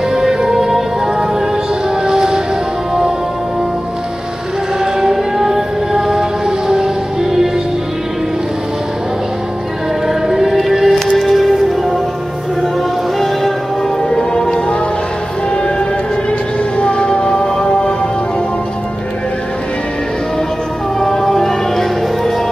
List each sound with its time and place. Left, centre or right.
0.1 s music: centre
2.0 s music: centre
5.0 s a sound: centre
10.0 s music: centre
14.1 s music: centre
16.7 s music: left
21.0 s music: centre